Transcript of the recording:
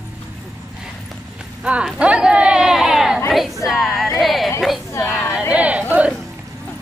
हाँ।